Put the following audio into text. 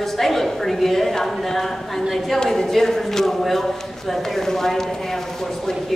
They look pretty good. And they tell me that Jennifer's doing well, but they're delighted to have, of course, Link here.